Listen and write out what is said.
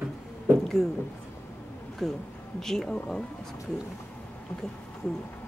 Goo. Goo. G-O-O is goo. G, goo.